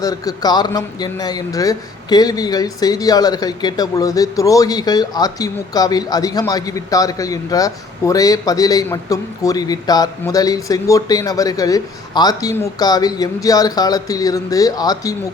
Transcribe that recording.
அதற்கு காரணம் என்ன என்று கேள்விகள் செய்தியாளர்கள் கேட்டபொழுது, துரோகிகள் அதிமுகவில் அதிகமாகிவிட்டார்கள் என்ற ஒரே பதிலை மட்டும் கூறிவிட்டார். முதலில் செங்கோட்டையன் அவர்கள் அதிமுகவில் எம்ஜிஆர் காலத்திலிருந்து அதிமுக.